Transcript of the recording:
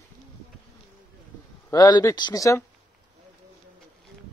Va Alibek, tushmaysan?